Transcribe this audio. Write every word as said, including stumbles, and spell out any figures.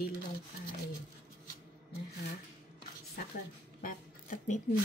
ดินลงไป นะคะ สักแบบสักนิดนึง